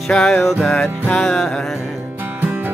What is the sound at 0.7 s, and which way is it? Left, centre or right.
Music, left.